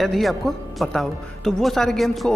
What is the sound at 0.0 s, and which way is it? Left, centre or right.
A man's voice, centre.